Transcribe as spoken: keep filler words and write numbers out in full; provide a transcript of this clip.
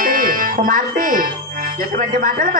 కుమార్తె, ఎటువంటి మాటలు?